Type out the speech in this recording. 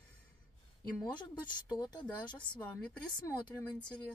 И, может быть, что-то даже с вами присмотрим интересное.